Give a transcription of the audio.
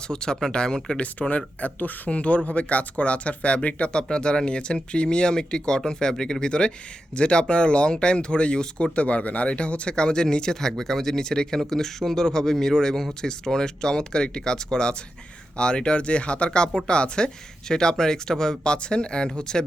হচ্ছে আপনার diamond cut স্টোনের এত সুন্দরভাবে কাজ করা আছে। আর ফ্যাব্রিকটা তো আপনারা যারা নিয়েছেন প্রিমিয়াম একটি কটন ফ্যাব্রিকের ভিতরে, যেটা আপনারা লং টাইম ধরে ইউজ করতে পারবেন। আর এটা হচ্ছে কামিজের নিচে থাকবে, কামিজের নিচের এখানেও কিন্তু সুন্দরভাবে মিরর এবং হচ্ছে স্টোনের চমৎকার একটি কাজ করা আছে। আর এটার যে হাতার কাপড়টা আছে সেটা আপনার এক্সট্রাভাবে পাচ্ছেন। অ্যান্ড হচ্ছে।